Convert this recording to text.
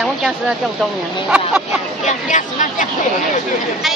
阮囝孙仔中东尔。囝孙仔。